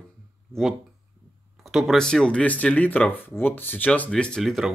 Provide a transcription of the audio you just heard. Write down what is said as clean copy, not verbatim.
Вот, кто просил 200 литров, вот сейчас 200 литров.